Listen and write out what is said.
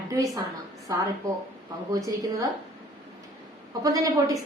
അഡ്വൈസാണ് sir ഇപ്പോൾ പങ്കുവച്ചിരിക്കുന്നത്. ഒപ്പം തന്നെ പൊളിറ്റിക്സ്.